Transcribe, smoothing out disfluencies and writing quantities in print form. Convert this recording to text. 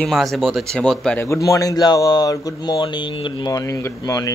माँ से बहुत अच्छे हैं, बहुत प्यारे। Good morning Dilawar, good morning, good morning, good morning.